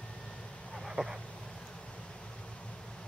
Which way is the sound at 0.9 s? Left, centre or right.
Centre.